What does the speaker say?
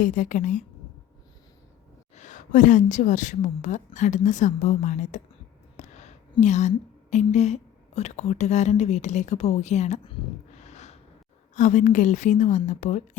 ചെയ്തേക്കണേ. ഒരു 5 വർഷം മുമ്പ് നടന്ന സംഭവമാണിത്. ഞാൻ എന്റെ ഒരു കൂട്ടുകാരന്റെ വീട്ടിലേക്ക് പോവുകയാണ്. അവൻ ഗൾഫിൽ നിന്ന് വന്നപ്പോൾ.